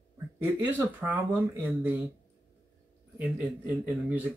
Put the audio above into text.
It is a problem in the music.